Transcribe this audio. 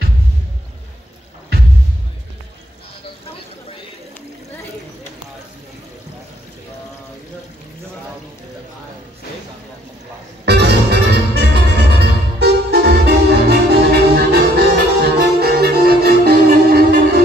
(no speech)